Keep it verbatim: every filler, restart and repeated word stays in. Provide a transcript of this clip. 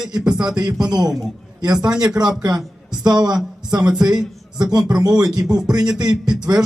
І писати їх по-новому. І остання крапка стала саме цей закон про мову, який був прийнятий, підтверджений.